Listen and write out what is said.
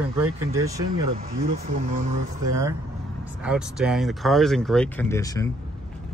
In great condition. You got a beautiful moonroof there. It's outstanding. The car is in great condition.